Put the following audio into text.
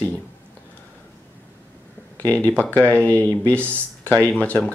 Okay, dia pakai base kain macam.